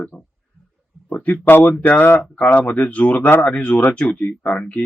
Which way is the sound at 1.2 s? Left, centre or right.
Left.